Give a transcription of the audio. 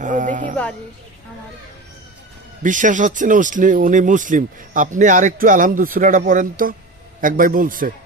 ওদিকেই বাড়ি আমার। বিশ্বাস হচ্ছে না উনি মুসলিম। আপনি আরেকটু আলহামদুলিল্লাহ সূরাটা পড়েন তো, এক ভাই বলছে।